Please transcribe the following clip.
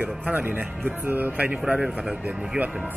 けど、かなりね、グッズ買いに来られる方で賑わってます。